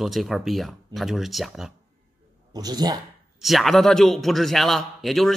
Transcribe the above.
说这块币啊，它就是假的，不值钱，假的它就不值钱了，也就是。